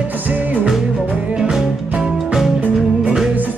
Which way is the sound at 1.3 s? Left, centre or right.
Centre.